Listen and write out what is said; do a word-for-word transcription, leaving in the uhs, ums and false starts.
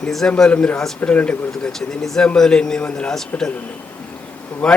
నిజామాబాద్లో మీరు హాస్పిటల్ అంటే గుర్తుకొచ్చింది, నిజామాబాద్లో ఎనిమిది వందల హాస్పిటల్ ఉన్నాయి. వాటి.